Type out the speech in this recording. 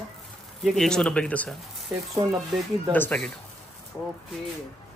ये 190 की 10 है। 190 की 10 पैकेट। ओके।